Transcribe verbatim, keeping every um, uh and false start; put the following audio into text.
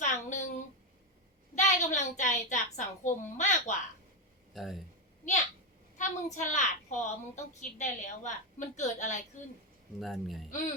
ฝั่งหนึ่งได้กำลังใจจากสังคมมากกว่า ใช่ เนี่ย ถ้ามึงฉลาดพอมึงต้องคิดได้แล้วว่า มันเกิดอะไรขึ้น นั่นไง อืม